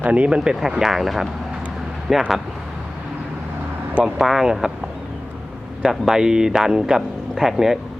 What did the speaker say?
อันนี้มันเป็นแท็กยางนะครับ เนี่ยครับ ความกว้างอะครับ จากใบดันกับแท็กเนี้ย